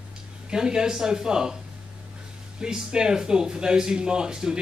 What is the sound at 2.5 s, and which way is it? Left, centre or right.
Speech, centre.